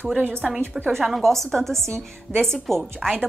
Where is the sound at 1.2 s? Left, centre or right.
Centre.